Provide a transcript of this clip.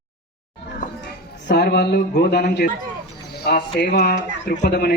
Sir వాళ్ళు గోదానం చే ఆ సేవా దృక్పథం అనేది.